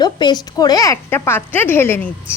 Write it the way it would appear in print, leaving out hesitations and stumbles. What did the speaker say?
Paste করে একটা পাত্রে ঢেলে নিচ্ছি।